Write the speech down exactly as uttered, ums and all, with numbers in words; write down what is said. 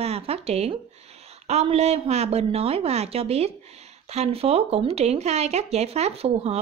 Và phát triển. Ông Lê Hòa Bình nói và cho biết, thành phố cũng triển khai các giải pháp phù hợp.